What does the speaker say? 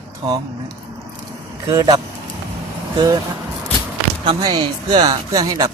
ท้องนะ คือดับ คือ ทำให้เพื่อให้ดับ